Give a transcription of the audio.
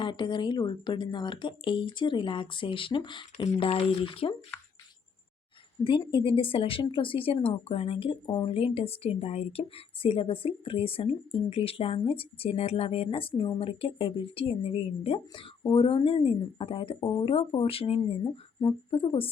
കാറ്റഗറിയിൽ ഉൾപ്പെടുന്നവർക്ക് ഏജ് റിലാക്സേഷനും ഉണ്ടായിരിക്കും. Then ഇതിന്റെ സെലക്ഷൻ പ്രൊസീജിയർ നോക്കുകയാണെങ്കിൽ ഓൺലൈൻ ടെസ്റ്റ് ഉണ്ടായിരിക്കും. സിലബസിൽ reasoning, English language, general awareness, numerical ability എന്നിവയുണ്ട്. ഓരോന്നിൽ നിന്നും, അതായത് ഓരോ പോർഷനിൽ നിന്നും 30.